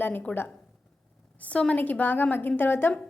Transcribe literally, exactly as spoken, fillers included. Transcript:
కూడా. సో మనకి బాగా మగ్గిన తర్వాత.